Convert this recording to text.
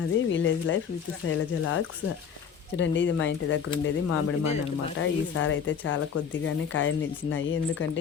అది village life with Shailaja vlogs. చూడండి, ఇది మా ఇంటి దగ్గర ఉండేది మామిడి మాను అనమాట. ఈసారి అయితే చాలా కొద్దిగానే కాయలు నిలిచినాయి. ఎందుకంటే